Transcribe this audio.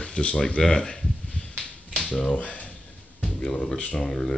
Just like that. So it'll be a little bit stronger there.